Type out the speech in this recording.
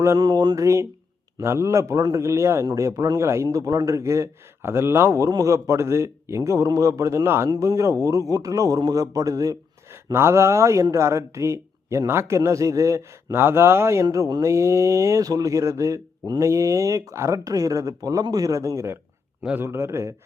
புலன் ஒன்றி, நல்ல புலன் இருக்கு இல்லையா, என்னுடைய புலன்கள் 5 புலன் இருக்குது, அதெல்லாம் ஒருமுகப்படுது. எங்கே ஒருமுகப்படுதுன்னா அன்புங்கிற ஒரு கூற்றில் ஒருமுகப்படுது. நாதா என்று அரற்றி, என் நாக்கு என்ன செய்யுது? நாதா என்று உன்னையே சொல்லுகிறது, உன்னையே அரற்றுகிறது, புலம்புகிறதுங்கிறார். என்ன சொல்கிறாரு?